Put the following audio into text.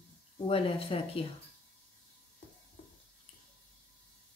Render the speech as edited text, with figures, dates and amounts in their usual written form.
ولا فاكهة.